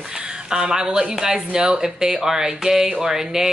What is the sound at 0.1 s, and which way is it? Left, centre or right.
Speech, centre.